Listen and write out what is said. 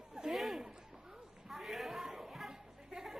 Sí.